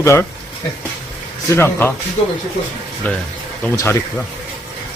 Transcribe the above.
별 스리랑카. 네, 너무 잘 있고요.